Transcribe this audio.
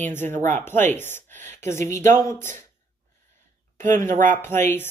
In the right place. Because if you don't put them in the right place,